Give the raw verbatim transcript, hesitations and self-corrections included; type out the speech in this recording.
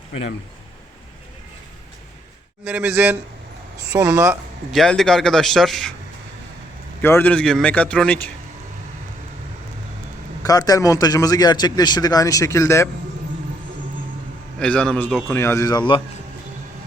Önemli. İşlemlerimizin sonuna geldik arkadaşlar. Gördüğünüz gibi mekatronik kartel montajımızı gerçekleştirdik. Aynı şekilde ezanımız da okunuyor aziz Allah.